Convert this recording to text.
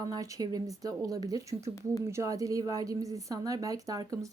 Çevremizde olabilir. Çünkü bu mücadeleyi verdiğimiz insanlar belki de arkamızda.